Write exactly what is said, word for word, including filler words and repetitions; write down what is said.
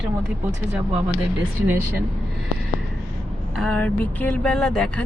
মধ্যে পৌঁছে যাব আমাদের ডেস্টিনেশন। আর বিকেলবেলা দেখা।